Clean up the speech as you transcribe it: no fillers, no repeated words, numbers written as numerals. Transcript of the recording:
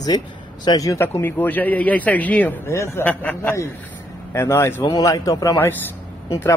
O Serginho tá comigo hoje aí. E aí, Serginho? Beleza? Estamos aí. É nóis. Vamos lá então para mais um trabalho.